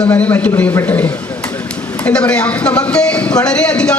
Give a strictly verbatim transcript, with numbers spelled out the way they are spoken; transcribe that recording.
മറ്റു പ്രിയപ്പെട്ടവരെ, എന്താ പറയാ, നമുക്ക് വളരെയധികം.